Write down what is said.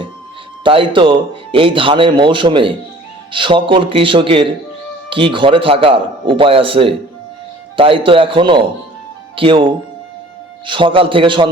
তাই তো এই ধানের মৌসুমে সকল কৃষকের কি ঘরে থাকার উপায় আছে? তাই তো এখনও কেউ সকাল থেকে সন্ধ্যা।